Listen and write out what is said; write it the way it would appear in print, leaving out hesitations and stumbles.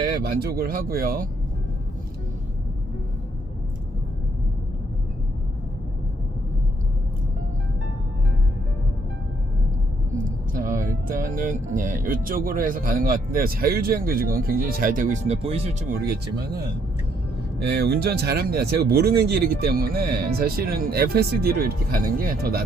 만족을 하고요. 자, 일단은 예, 이쪽으로 해서 가는 것 같은데요. 자율주행도 지금 굉장히 잘 되고 있습니다. 보이실지 모르겠지만은 예, 운전 잘합니다. 제가 모르는 길이기 때문에 사실은 FSD로 이렇게 가는 게 더